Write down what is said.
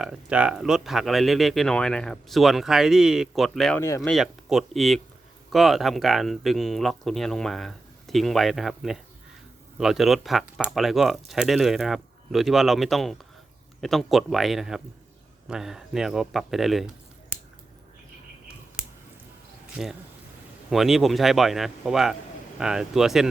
จะลดผักอะไรเล็กๆน้อยๆนะครับ ส่วนใครที่กดแล้วเนี่ยไม่อยากกดอีก ก็ทำการดึงล็อกตรงนี้ลงมาทิ้งไว้นะครับเนี่ย เราจะลดผักปรับอะไรก็ใช้ได้เลยนะครับ โดยที่ว่าเราไม่ต้องกดไว้นะครับ เนี่ยก็ปรับไปได้เลย เนี่ย หัวนี้ผมใช้บ่อยนะ เพราะว่า ตัวเส้น